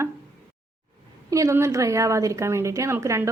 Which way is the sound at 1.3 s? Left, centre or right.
Right.